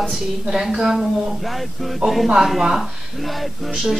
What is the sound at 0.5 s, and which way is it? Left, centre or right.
Speech, centre.